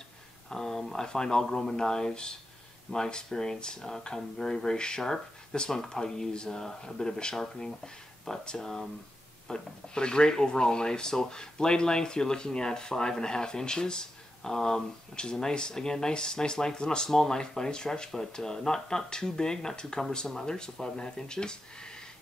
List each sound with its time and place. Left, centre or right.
0.5 s a sound: centre
0.9 s speech: centre
9.5 s speech: left